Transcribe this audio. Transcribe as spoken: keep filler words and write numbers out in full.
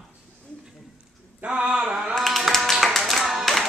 Da da da da.